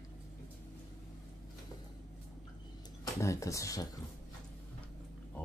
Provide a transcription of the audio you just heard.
די, תעשה שקר.